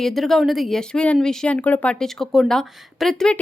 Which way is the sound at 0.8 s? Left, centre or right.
Centre.